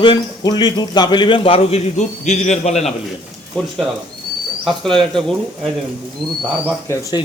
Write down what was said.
Fully দুধ না পেলিবেন, 12 KG দুধ দিদিনের পালে না পেলিবেন, পরিষ্কার আলাম। খাস কালারের একটা গরু, এই দেখেন গরুর ধার বাট সেই।